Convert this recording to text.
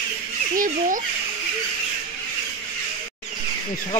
Не болды? Мен шыға.